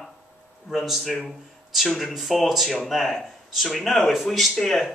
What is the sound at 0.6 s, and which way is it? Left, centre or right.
Speech, centre.